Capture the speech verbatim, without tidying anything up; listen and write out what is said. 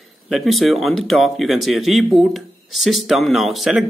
Let me show you on the top, you can see reboot system now. Select